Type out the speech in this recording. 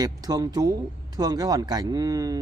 Thương chú, thương cái hoàn cảnh.